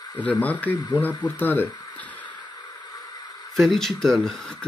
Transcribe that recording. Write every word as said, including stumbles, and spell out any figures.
Remarcă-i buna purtare. Felicită-l.